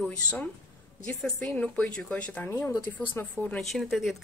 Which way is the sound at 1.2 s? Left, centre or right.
Centre.